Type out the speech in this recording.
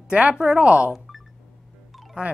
Dapper at all. I